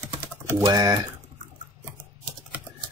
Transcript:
where.